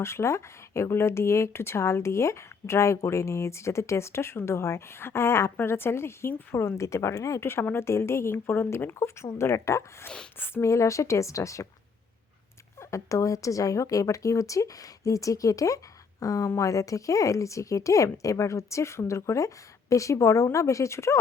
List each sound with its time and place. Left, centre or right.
0.0 s speech: left
12.9 s a woman's voice: left